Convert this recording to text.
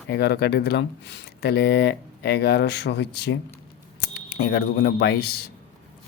11 কাটিয়ে দিলাম, তাহলে 1100 হচ্ছে, 11 দুগুণে 22।